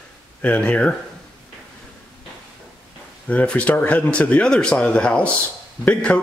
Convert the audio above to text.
In here. Then if we start heading to the other side of the house, big coat